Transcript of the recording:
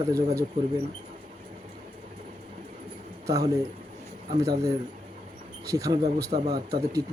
সাথে যোগাযোগ করবেন, তাহলে আমি তাদের শেখানোর ব্যবস্থা বা তাদের ট্রিটমেন্ট।